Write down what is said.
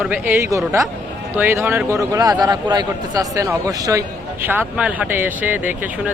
করবে এই গরুটা। তো এই ধরনের গরুগুলা যারা ক্রয় করতে চাচ্ছেন অবশ্যই 7 মাইল হাটে এসে দেখে শুনে।